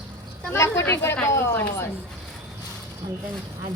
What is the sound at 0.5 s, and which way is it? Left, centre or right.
Speech, left.